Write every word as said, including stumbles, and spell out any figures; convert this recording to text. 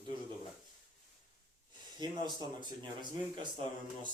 Дуже добре. І наостанок сьогодні розминка. Ставимо нос.